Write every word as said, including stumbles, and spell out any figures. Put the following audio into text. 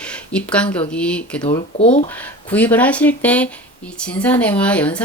잎 간격이 이렇게 넓고 구입을 하실 때 이 진산애와 연산